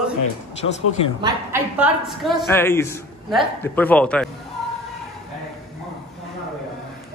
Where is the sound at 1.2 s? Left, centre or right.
Centre.